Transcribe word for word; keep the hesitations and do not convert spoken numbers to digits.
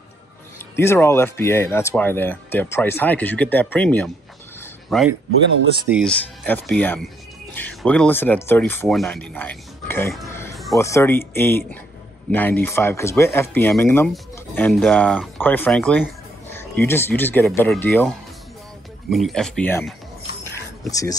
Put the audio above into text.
These are all F B A. That's why they're, they're priced high, 'cause you get that premium, right? We're gonna list these F B M. We're gonna list it at thirty-four ninety-nine, okay? Or thirty-eight ninety-five, 'cause we're F B M-ing them. And, uh, quite frankly, you just, you just get a better deal when you F B M. Let's see.